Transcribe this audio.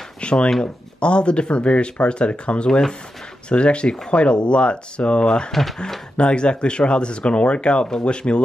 Showing all the different various parts that it comes with. So there's actually quite a lot, so not exactly sure how this is going to work out, but wish me luck.